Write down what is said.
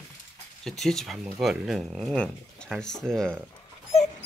저 뒤에 집 밥 먹어, 얼른. 잘 써.